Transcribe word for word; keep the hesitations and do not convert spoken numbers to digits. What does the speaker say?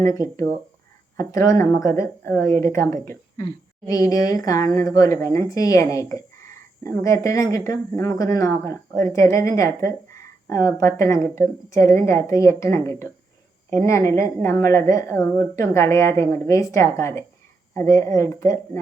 കിട്ടുമോ അത്രയും നമുക്കത് എടുക്കാൻ പറ്റും. വീഡിയോയിൽ കാണുന്നത് പോലെ വേണം ചെയ്യാനായിട്ട്. നമുക്ക് എത്രയെണ്ണം കിട്ടും നമുക്കൊന്ന് നോക്കണം. ഒരു ചിലതിന്റെ അകത്ത് പത്തെണ്ണം കിട്ടും, ചിലതിന്റെ അകത്ത് എട്ടെണ്ണം കിട്ടും. എന്നാണേലും നമ്മളത് ഒട്ടും കളയാതെ അങ്ങോട്ട് വേസ്റ്റാക്കാതെ അത് എടുത്ത്.